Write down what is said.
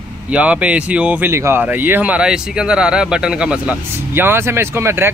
यहाँ पे AC of ही लिखा आ रहा है। ये हमारा एसी के अंदर आ रहा है बटन का मसला। यहाँ से मैं इसको डायरेक्ट।